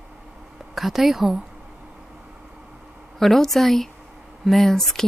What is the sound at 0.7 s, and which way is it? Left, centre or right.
Speech, centre.